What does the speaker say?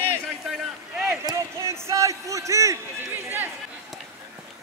Inside, Tyler. Hey, cannot play inside, blue team.